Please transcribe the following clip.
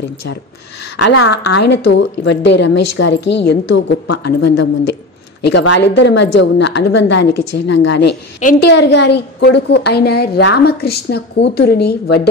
అలా ఆయనతో వడ్డే రమేష్ గారికి ఎంతో గొప్ప అనుబంధం ఉంది. ఇక వాళ్ళిద్దరి మధ్య ఉన్న అనుబంధానికి చిహ్నంగానే ఎన్టీఆర్ గారి కొడుకు అయిన రామకృష్ణ కూతురుని వడ్డే